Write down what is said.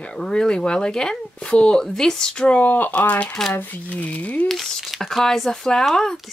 Really well again. For this drawer, I have used a Kaiserflower.